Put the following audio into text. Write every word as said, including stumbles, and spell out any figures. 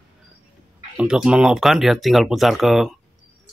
Untuk mengopkan dia tinggal putar ke.